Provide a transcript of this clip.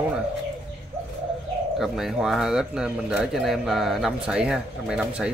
Nè. Cặp này hoa hơi ít nên mình để cho anh em là 5 sợi ha, cặp này 5 sợi.